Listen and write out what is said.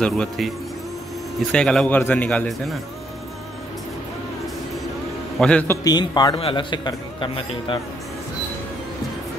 ज़रूरत थी, इसका एक अलग वर्जन निकाल देते ना। वैसे इसको 3 पार्ट में अलग से करना चाहिए था।